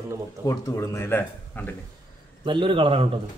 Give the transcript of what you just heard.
കൊടുത്തു വിടുന്നത് അല്ലേ? കണ്ടില്ലേ, നല്ലൊരു കളറാണ് കേട്ടോ.